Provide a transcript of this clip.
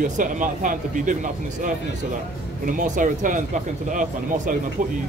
A certain amount of time to be living up on this earth, innit? So that when the Most High returns back into the earth, man, the Most High is going to put you.